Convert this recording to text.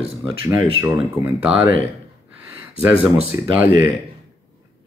Znači, najviše volim komentare, zezamo se i dalje.